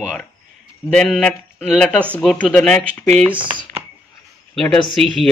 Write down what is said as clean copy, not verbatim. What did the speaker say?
Then let us go to the next page. Let us see here.